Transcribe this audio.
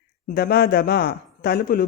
దబా దబా తలుపులు.